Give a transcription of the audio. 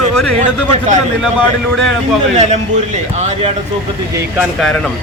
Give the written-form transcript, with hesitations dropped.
ഒരു ഇടതുപക്ഷത്തിന്റെ നിലപാടിലൂടെയാണ് നിലമ്പൂരിലെ ആര്യാടൻ ഷൗക്കത്ത് ജയിക്കാൻ കാരണം.